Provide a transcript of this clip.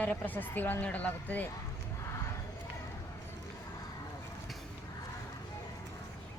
ಪ್ರಶಸ್ತಿಗಳನ್ನು ನೀಡಲಾಗುತ್ತದೆ.